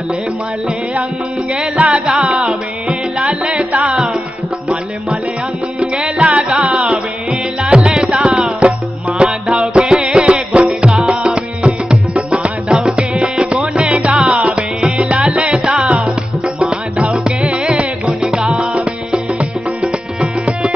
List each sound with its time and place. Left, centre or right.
1.8 s music: right
5.8 s music: centre
17.0 s music: right
19.8 s music: right